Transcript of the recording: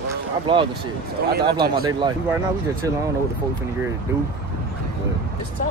I vlog and shit. So I vlog my daily life. Right now, we just chilling. I don't know what the fuck we finna get ready to do. But it's